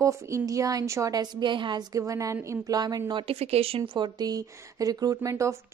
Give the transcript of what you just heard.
Of India, in short SBI, has given an employment notification for the recruitment of